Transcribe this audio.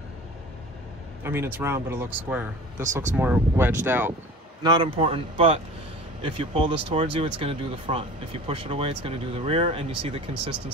I mean, it's round, but it looks square. This looks more wedged out. Not important, but if you pull this towards you, it's going to do the front. If you push it away, it's going to do the rear, and you see the consistency.